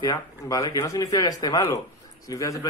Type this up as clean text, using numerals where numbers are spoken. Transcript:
¿Vale? Que no significa que esté malo, significa simplemente